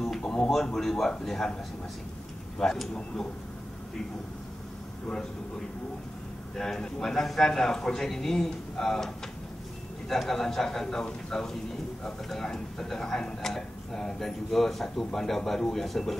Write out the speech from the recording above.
Pemohon boleh buat pilihan masing-masing. 220,000, 220,000 dan memandangkan projek ini kita akan lancarkan tahun ini pertengahan dan juga satu bandar baru yang serba.